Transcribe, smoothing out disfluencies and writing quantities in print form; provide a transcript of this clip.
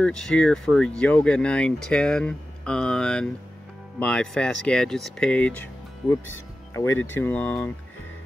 Search here for Yoga 910 on my Fast Gadgets page. Whoops, I waited too long.